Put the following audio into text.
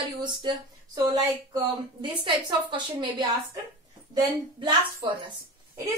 Used. So like these types of question may be asked. Then blast furnace. It is